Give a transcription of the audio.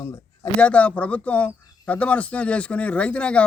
ఉంది. అంచేత ప్రభుత్వం పెద్ద మనసుతో చేసుకుని రైతునే.